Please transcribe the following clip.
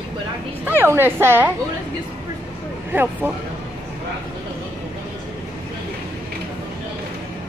Stay on that side. Oh, let's get some Krispy Kreme. Hell fuck.